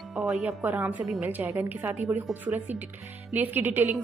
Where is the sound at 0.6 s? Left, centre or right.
Right.